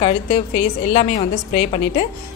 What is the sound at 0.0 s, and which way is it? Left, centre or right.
A woman's voice, left.